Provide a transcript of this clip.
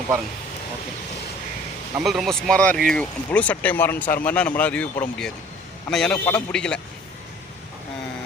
பாருங்கள். ஓகே, நம்மளுக்கு ரொம்ப சுமாராக தான் ரிவ்யூ. ப்ளூ சட்டை மாறன் சார் மாதிரினா நம்மளால் ரிவ்யூ போட முடியாது. ஆனால் எனக்கு படம் பிடிக்கல.